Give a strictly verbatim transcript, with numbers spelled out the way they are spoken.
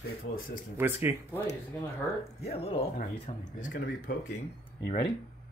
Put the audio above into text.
Faithful assistant. Whiskey. Wait, is it gonna hurt? Yeah, a little. I don't know, you tell me. It's gonna be poking. Are you ready?